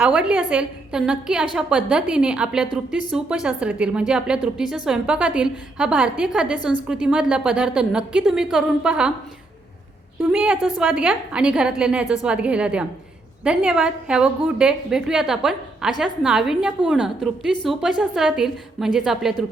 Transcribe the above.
आवडली असेल तर नक्की अशा पद्धतीने आपल्या तृप्ती सूपशास्त्रातील, म्हणजे आपल्या तृप्तीच्या स्वयंपाकातील हा भारतीय खाद्यसंस्कृतीमधला पदार्थ नक्की तुम्ही करून पहा. तुम्ही याचा स्वाद घ्या आणि घरातल्यांना याचा स्वाद घ्यायला द्या. धन्यवाद. Have a good day. भेटूयात आपण अशाच नाविन्यपूर्ण तृप्ती सूपशास्त्रातील, म्हणजेच आपल्या तृप्ती.